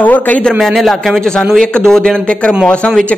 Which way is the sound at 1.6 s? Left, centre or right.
Centre.